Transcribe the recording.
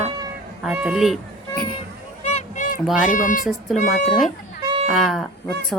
ఆ తల్లి వారి వంశస్థులు మాత్రమే ఆ ఉత్సవ.